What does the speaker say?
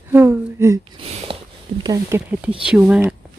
เฮ้ยเป็นการเก็บเห็ดที่ชิลมาก